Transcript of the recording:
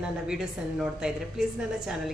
ನನ್ನ ವೀಡಿಯೋಸನ್ನು ನೋಡ್ತಾ ಇದ್ದರೆ ಪ್ಲೀಸ್ ನನ್ನ ಚಾನಲ್ಗೆ.